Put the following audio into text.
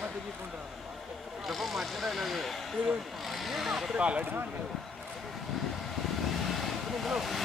ഇതിപ്പോ മറ്റേ.